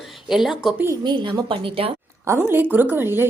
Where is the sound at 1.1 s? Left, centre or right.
Right.